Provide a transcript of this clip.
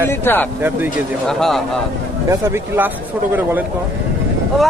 Litre. 1.5-2 KG হবে। হ্যাঁ হ্যাঁ। বেচা বিক্রি লাস্ট ছোট করে বলেন তো। ও।